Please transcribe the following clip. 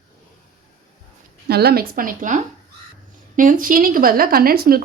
நல்லா மிக்ஸ் பண்ணிக்கலாம். நீங்கள் வந்து சீனிக்கு பதிலாக கண்டென்ஸ் மில்க்.